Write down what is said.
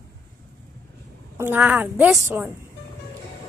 Now I have this one.